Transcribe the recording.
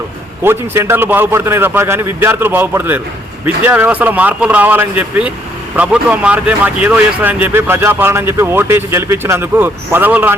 Coaching సెంటర్లు బాగుపడుతున్నాయి తప్ప కానీ విద్యార్థులు బాగుపడతలేరు. విద్యా వ్యవస్థలో మార్పులు రావాలని చెప్పి ప్రభుత్వం మారితే మాకు ఏదో చేస్తాయని చెప్పి ప్రజాపాలన అని చెప్పి ఓటేసి గెలిపించినందుకు పదవులు.